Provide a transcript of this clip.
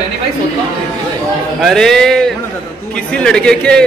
अरे किसी लड़के के।